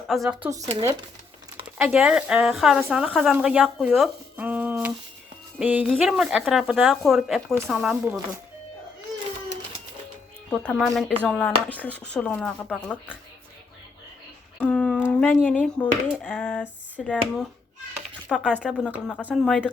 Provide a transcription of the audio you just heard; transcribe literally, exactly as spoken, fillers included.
Ozroq tuz solib, agar e, xohlasanglar qozonga yog' quyib, yigirma minut atrofida qovurib olib qo'ysanglar bo'ladi. Bu tamoman o'zinglarning ishlash usulinglarga bog'liq. Man yana bo'ldi, sizlarmu qilib boqasizlar, buni qilmaqasan mayda.